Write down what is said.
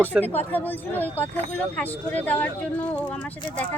সাথে কথা বলছিল, ওই কথাগুলো ফাঁস করে দেওয়ার জন্য ও আমার সাথে দেখা।